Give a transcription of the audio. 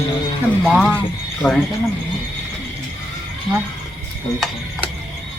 Noj mov.